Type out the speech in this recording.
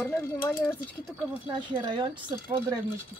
Обърна внимание на всички тук в нашия район, че са по-дребнички.